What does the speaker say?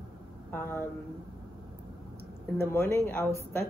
In the morning, I was stuck.